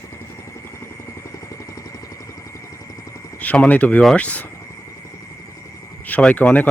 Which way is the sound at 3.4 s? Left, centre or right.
Left.